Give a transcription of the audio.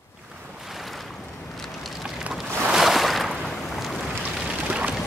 (no speech)